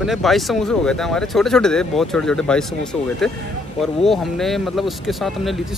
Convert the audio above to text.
मैंने 22 समोसे हो गए थे हमारे, छोटे छोटे थे, बहुत छोटे छोटे 22 समोसे हो गए थे। और वो हमने मतलब उसके साथ हमने ली थी।